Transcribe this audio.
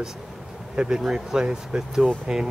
Have been replaced with dual pane.